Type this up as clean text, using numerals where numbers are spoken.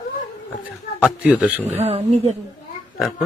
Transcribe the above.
আচ্ছা, আত্মীয়দের সঙ্গে? হ্যাঁ, নিজের। তারপর?